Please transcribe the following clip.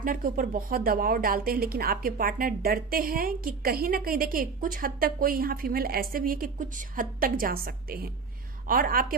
के ऊपर बहुत दबाव डालते हैं, लेकिन आपके पार्टनर डरते हैं कि कहीं ना कहीं देखिए कुछ हद तक कोई यहाँ फीमेल ऐसे भी है कि कुछ हद तक जा सकते हैं और आपके।